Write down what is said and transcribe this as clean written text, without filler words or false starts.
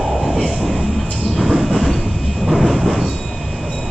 (no speech)